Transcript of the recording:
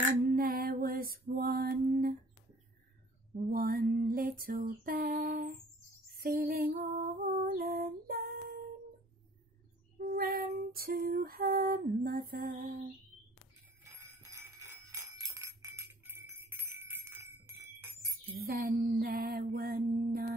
Then there was one little bear, feeling all alone, ran to her mother. Then there were none.